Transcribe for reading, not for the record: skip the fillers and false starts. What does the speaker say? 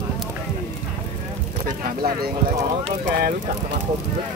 ไปถามเวลาเองแล้ว อ๋อก็แกรู้จักสมาคมลึก